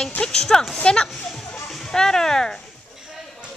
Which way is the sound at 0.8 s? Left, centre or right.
Centre.